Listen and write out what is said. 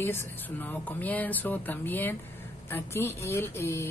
Es un nuevo comienzo también. Aquí el